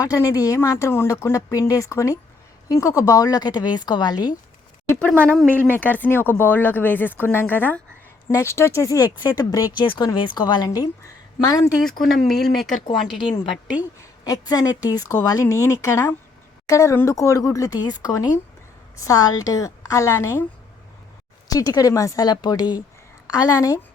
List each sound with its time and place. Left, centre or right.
0.3 s speech: left
4.9 s speech: centre
5.5 s speech: right
5.7 s speech: left
8.3 s speech: left
9.7 s speech: left
11.8 s speech: centre
13.1 s a woman's voice: left
14.0 s a woman's voice: left
17.7 s speech: left
21.4 s speech: left
22.3 s speech: left
23.2 s a woman's voice: left